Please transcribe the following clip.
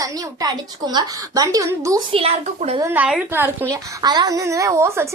தண்ணியை விட்டு அடிச்சுக்கோங்க. வண்டி வந்து தூசிலாம் இருக்கக்கூடாது, அந்த அழுக்கெல்லாம் இருக்கும் இல்லையா, அதெல்லாம் வந்து இந்த மாதிரி ஓஸ் வச்சு.